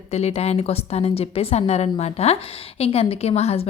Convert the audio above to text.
ఈ టయానికి వస్తానని చెప్పేసి అన్నారనమాట. ఇంక అందుకే మా హస్బెండ్.